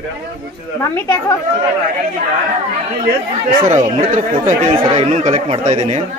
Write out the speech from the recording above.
Sir, ಮೃತರ photo ಹಾಕಿದ್ದೀನಿ sir, ಇನ್ನೂ ಕಲೆಕ್ಟ್ ಮಾಡ್ತಾ ಇದ್ದೀನಿ.